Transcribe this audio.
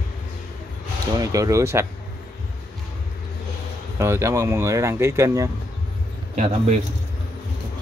Chỗ này chỗ rửa sạch. Rồi cảm ơn mọi người đã đăng ký kênh nha. Chào tạm biệt.